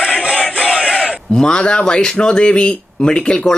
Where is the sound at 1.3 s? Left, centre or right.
Centre.